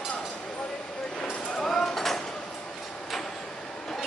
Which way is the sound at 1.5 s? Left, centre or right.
Centre.